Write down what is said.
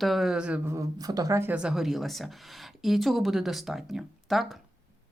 фотографія загорілася. І цього буде достатньо. Так?